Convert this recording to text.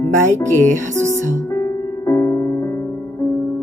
맑게 하소서.